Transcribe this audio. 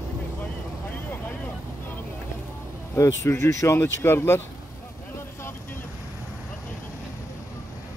Evet, sürücüyü şu anda çıkardılar.